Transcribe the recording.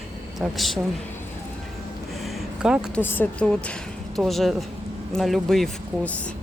Так що кактуси тут тоже на любой вкус.